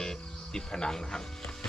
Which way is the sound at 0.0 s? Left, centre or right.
Centre.